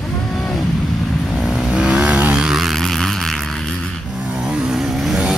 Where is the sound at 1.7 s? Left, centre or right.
Centre.